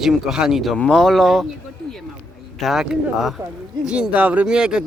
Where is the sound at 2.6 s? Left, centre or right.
Centre.